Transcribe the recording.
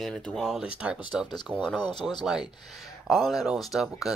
And through all this type of stuff that's going on. So it's like all that old stuff, because